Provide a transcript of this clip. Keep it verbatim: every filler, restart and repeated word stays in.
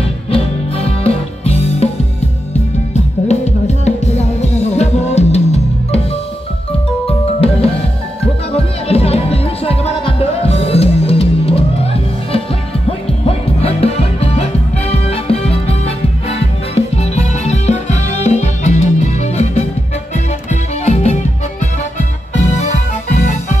แต่เรื่องสามชาติยาวๆเลยครับผม ผลงานของพี่เอกชัยศรีวิชัยกันมาแล้วกันเด้อ เฮ้ยเฮ้ยเฮ้ยเฮ้ยเฮ้ย